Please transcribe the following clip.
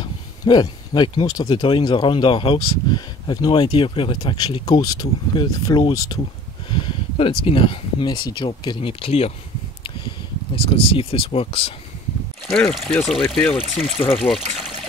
Well, like most of the drains around our house, I've no idea where it actually goes to, where it flows to. But it's been a messy job getting it clear. Let's go see if this works. Well, here's a repair that seems to have worked.